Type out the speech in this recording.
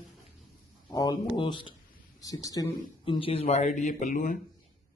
Almost 16 inches wide ये पल्लू है।